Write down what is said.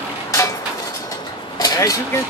As you can